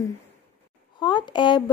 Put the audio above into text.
Hot air.